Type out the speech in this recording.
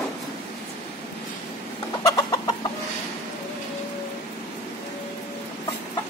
(no speech)